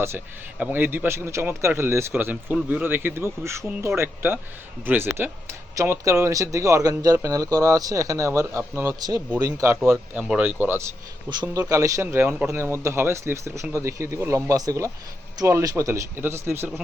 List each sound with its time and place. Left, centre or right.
0.6 s speech: right
2.3 s speech: right
2.8 s speech: right
9.0 s speech: right
9.4 s speech: right
9.8 s speech: right
11.3 s speech: right
11.7 s speech: right
12.0 s speech: right
15.4 s speech: right
16.1 s speech: right